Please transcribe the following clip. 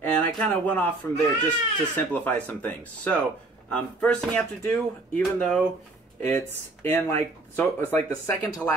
And I kind of went off from there just to simplify some things. So first thing you have to do, even though it's in like, so it's like the second to last